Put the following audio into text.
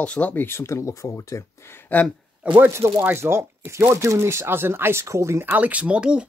So that'll be something to look forward to. A word to the wise though, if you're doing this as an Ice Colding Alex model,